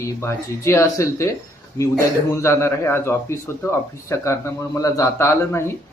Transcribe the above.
भाजी जे असेल ते मी उद्या घेऊन जाणार आहे. आज ऑफिस होतं, ऑफिसच्या कारणामुळे मला जाता आलं नाही.